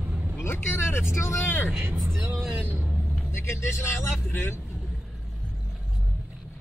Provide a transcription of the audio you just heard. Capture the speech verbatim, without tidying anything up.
Look at it, it's still there. It's still in the condition I left it in.